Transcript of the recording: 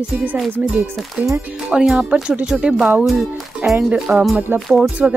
किसी भी साइज़ में देख सकते हैं। और यहाँ पर छोटे छोटे बाउल एंड मतलब पॉट्स वगैरह।